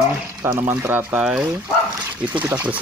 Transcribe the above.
Tanaman teratai itu kita bersihkan.